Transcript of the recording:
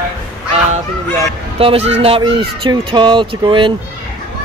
I think we are. Thomas isn't happy, he's too tall to go in.